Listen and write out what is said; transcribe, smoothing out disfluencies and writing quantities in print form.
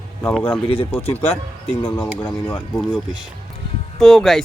নবগ্রাম ব্রিজের পশ্চিম পার, 3 নং নবগ্রাম ইউনিয়ন ভূমি অফিস। তো গাইস।